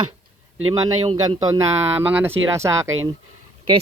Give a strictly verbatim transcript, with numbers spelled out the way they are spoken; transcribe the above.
Lima na yung ganto na mga nasira sa akin.